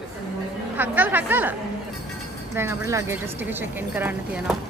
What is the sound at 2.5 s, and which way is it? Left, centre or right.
A woman's voice, centre.